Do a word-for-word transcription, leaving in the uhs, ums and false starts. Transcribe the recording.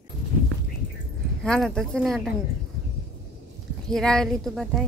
હાલો તો છે ને અટાણે હીરાવે લીધું બધાય.